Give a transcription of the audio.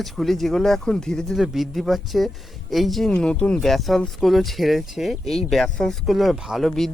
গাছগুলি যেগুলো এখন ধীরে ধীরে বৃদ্ধি পাচ্ছে, এই যে নতুন ব্যাসালসগুলো ছেড়েছে, এই ব্যাসালসগুলোর ভালো বৃদ্ধি।